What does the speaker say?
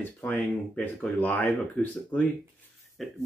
He's playing basically live acoustically.